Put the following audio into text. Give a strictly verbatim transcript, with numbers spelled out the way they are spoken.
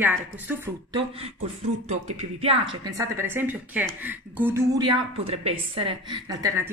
Questo frutto col frutto che più vi piace. Pensate per esempio che goduria potrebbe essere l'alternativa.